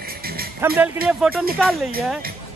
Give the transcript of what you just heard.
Thumbnail के लिए photo निकाल ली है।